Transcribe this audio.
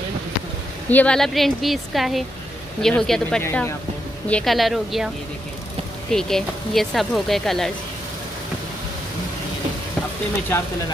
ये वाला प्रिंट भी इसका है। ये हो गया दुपट्टा, ये कलर हो गया, ठीक है। ये सब हो गए कलर्स। हफ्ते में 4 कलर।